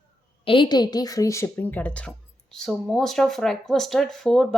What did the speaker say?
880 free shipping கிடச்சிரும். So most of requested four.